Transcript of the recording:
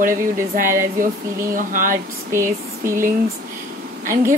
Whatever you desire, as you're feeling your heart, space, feelings, and give.